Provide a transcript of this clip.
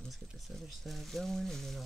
Let's get this other side going, and then I'll